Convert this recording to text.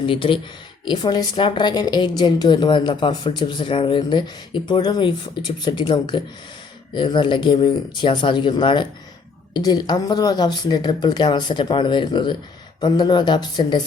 23. ഈ ഫോണിൽ Snapdragon 8 Gen 2 എന്ന് പറയുന്ന പവർഫുൾ ചിപ്സെറ്റാണ് വരുന്നത്. ഇപ്പോഴും ഈ ചിപ്സെറ്റിൽ നമുക്ക് നല്ല ഗെയിമിംഗ് ചെയ്യാൻ സാധിക്കുന്നതാണ്. ഇതിൽ 50 മെഗാപിക്സലിന്റെ ട്രിപ്പിൾ ക്യാമറ സെറ്റപ്പാണ് വരുന്നത്. 12 മെഗാപിക്സലിന്റെ.